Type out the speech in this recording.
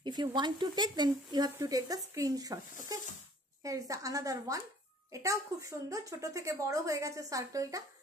If you want to take, then you have to take the screenshot, okay? Here is the another one. এটাও খুব সুন্দর, ছোট থেকে বড় হয়ে গেছে সার্কেলটা।